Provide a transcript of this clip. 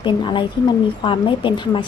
เป็นอะไรที่มันมีความไม่เป็นธรรม